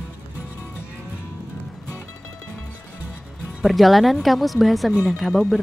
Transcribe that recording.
Perjalanan Kamus Bahasa Minangkabau.